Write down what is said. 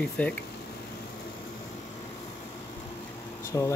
Thick. So